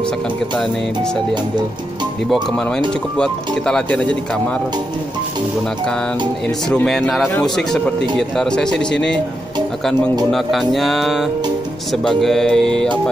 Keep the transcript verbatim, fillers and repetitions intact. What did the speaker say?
Misalkan kita ini bisa diambil, dibawa kemana-mana, ini cukup buat kita latihan aja di kamar menggunakan instrumen alat musik seperti gitar. Saya sih di sini akan menggunakannya sebagai apa?